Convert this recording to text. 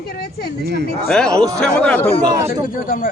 হ্যাঁ, অবশ্যই আমাদের আতঙ্ক আছে।